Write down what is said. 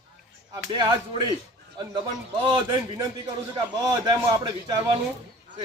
આ બે હાથ જોડી અને નમન બધાને વિનંતી કરું છું કે આ બધામાં આપણે વિચારવાનું.